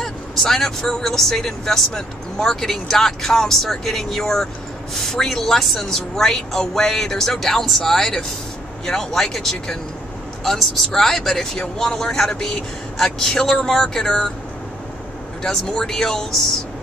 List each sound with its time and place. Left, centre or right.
0.0 s speech: centre
15.4 s speech: centre